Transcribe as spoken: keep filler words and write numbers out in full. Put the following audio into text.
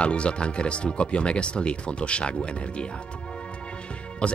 Hálózatán keresztül kapja meg ezt a létfontosságú energiát. Az